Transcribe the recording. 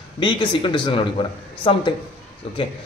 பிக்கு சிக்கும் டிஸ்டன்ஸ் கண்டுபிடிக்க போகிறேன், சம்திங். ஓகே.